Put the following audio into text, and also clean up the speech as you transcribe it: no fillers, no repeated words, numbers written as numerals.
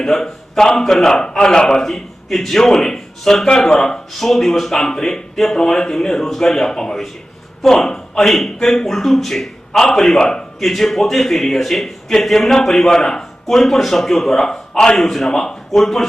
અંદર કામ કરનાર આ લાભાર્થી કે જેઓને સરકાર દ્વારા 100 દિવસ કામ કરે તે પ્રમાણે તેમને રોજગારી આપવામાં આવે છે. પણ અહીં કંઈક ઉલટું જ છે. આ પરિવાર કે જે પોતે કહી રહ્યા છે કે તેમના પરિવારના કોઈ પણ સભ્યો દ્વારા આ યોજનામાં કોઈ પણ